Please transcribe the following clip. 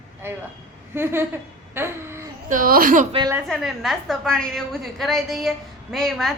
આવ્યા. તો પેલા છે ને નાસ્તો પાણી ને એવું બધું કરાવી દઈએ. મેં.